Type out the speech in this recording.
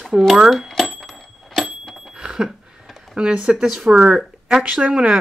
I'm going to set this for, actually I'm going to